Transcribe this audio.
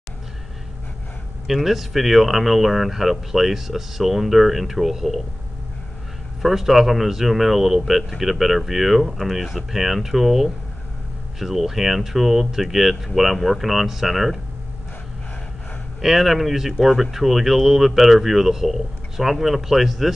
In this video, I'm going to learn how to place a cylinder into a hole. First off, I'm going to zoom in a little bit to get a better view. I'm going to use the pan tool, which is a little hand tool, to get what I'm working on centered. And I'm going to use the orbit tool to get a little bit better view of the hole. So I'm going to place this